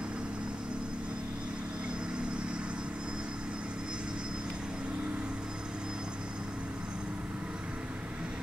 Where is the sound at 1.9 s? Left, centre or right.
Centre.